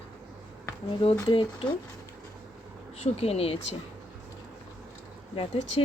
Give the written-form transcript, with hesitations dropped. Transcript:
আমি রোদ্রে একটু শুকিয়ে নিয়েছি যাতে।